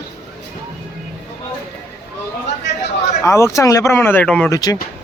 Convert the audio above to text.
आवक चांगल्या प्रमाणात आहे टोमॅटोची.